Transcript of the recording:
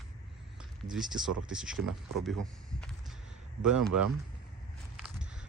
240 тисяч км пробігу. BMW.